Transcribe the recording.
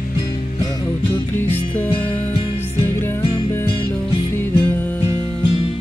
A autopistas de gran velocidad.